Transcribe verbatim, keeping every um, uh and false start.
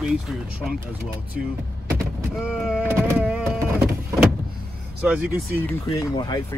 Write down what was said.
Space for your trunk as well too. Uh, so as you can see, you can create more height for